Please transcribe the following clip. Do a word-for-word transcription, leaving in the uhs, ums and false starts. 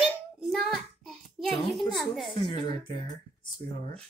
Not. Yeah, you can have Don't put your this. You can fingers right there, sweetheart.